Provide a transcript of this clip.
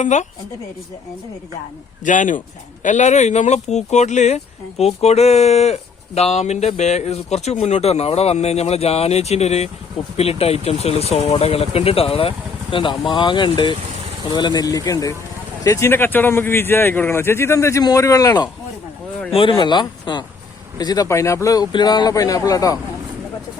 എന്താ? എന്റെ പേര് ജാനു. ജാനു. എല്ലാരും നമ്മളെ പൂക്കോട് ഡാമിന്റെ കുറച്ച് മുന്നോട്ട് വരണം. അവിടെ വന്നു കഴിഞ്ഞാൽ നമ്മളെ ജാനേച്ചിന്റെ ഒരു ഉപ്പിലിട്ട ഐറ്റംസുകൾ, സോഡകളൊക്കെ ഉണ്ട് കേട്ടോ. അവിടെ എന്താ മാങ്ങ ഉണ്ട്, അതുപോലെ നെല്ലിക്ക ഉണ്ട്. ചേച്ചീന്റെ കച്ചവടം നമുക്ക് വിജയമാക്കി കൊടുക്കണം. ചേച്ചി ഇതെന്താ ചേച്ചി, മോര് വെള്ളമാണോ? മോരും വെള്ളം. ആ ചേച്ചി, ഇതാ പൈനാപ്പിൾ, ഉപ്പിലിടാനുള്ള പൈനാപ്പിൾ കേട്ടോ. കുറച്ച്.